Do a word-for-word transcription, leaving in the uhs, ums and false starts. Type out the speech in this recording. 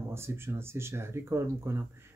آسیب شناسی شهری کار می‌کنم.